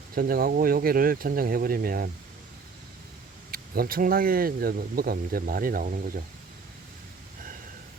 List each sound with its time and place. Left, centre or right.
0.1 s speech: right
3.5 s speech: right